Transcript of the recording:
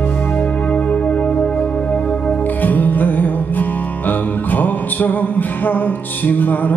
그대여 아무 걱정하지 마라.